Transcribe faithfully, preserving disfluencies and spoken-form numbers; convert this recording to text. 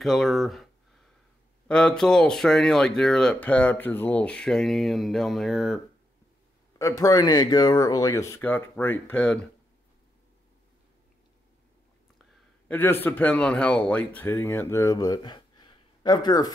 Color. Uh, it's a little shiny, like there, that patch is a little shiny, and down there. I probably need to go over it with like a Scotch-Brite pad. It just depends on how the light's hitting it though, but after a